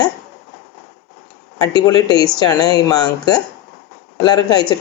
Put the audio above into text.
അടിപൊളി ടേസ്റ്റാണ് ഈ മാങ്ങക്ക്. എല്ലാവരും കഴിച്ചിട്ട്.